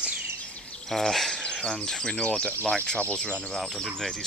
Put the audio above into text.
And we know that light travels around about 180